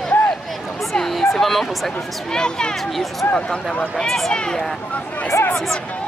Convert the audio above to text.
Donc c'est vraiment pour ça que je suis là aujourd'hui et je suis contente d'avoir participé à cette session.